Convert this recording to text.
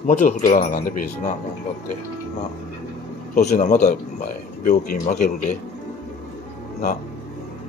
もうちょっと太らなあかんで、ピースな。頑張って。な。そうしな、また、お前、病気に負けるで。な。